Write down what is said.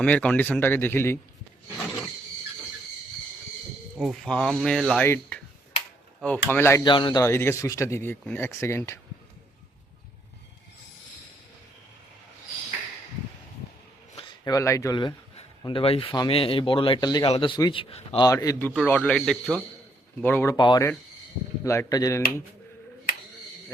ফার্মের কন্ডিশনটাকে দেখিলি। ও ফার্মে লাইট, ও ফার্মে লাইট জ্বালানো, দাঁড়াও এদিকে সুইচটা দিয়ে দিই এক সেকেন্ড। এবার লাইট জ্বলবে। আমাদের ভাই ফার্মে এই বড় লাইটটার দিকে আলাদা সুইচ, আর এই দুটো রড লাইট দেখছো বড় বড় পাওয়ারের, লাইটটা জেলে নিই।